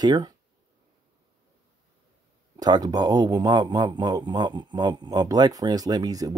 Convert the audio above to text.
Care? Talked about, oh, well, my black friends let me.